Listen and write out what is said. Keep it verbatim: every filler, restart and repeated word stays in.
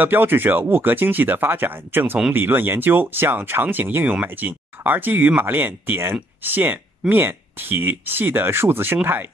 这标志着物格经济的发展正从理论研究向场景应用迈进，而基于马链点、线、面、体、系的数字生态。